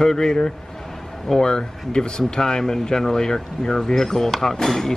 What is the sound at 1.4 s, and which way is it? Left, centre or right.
Speech, left.